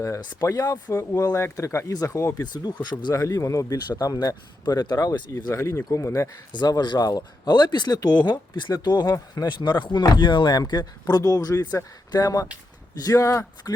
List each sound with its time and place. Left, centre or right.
0.2 s speech: left
0.4 s a man's voice: left
2.5 s speech: left
3.2 s a man's voice: left
5.7 s speech: left
6.5 s speech: left
7.0 s a man's voice: left